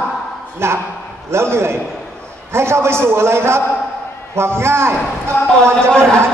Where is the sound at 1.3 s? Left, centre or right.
Right.